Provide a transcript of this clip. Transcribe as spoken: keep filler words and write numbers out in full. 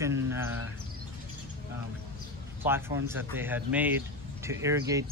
Uh, um, platforms that they had made to irrigate.